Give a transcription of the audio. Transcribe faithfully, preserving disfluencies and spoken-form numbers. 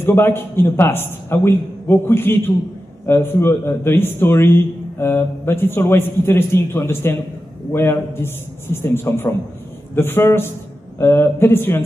Go back in the past. I will go quickly to, uh, through uh, the history, uh, but it's always interesting to understand where these systems come from. The first uh, pedestrian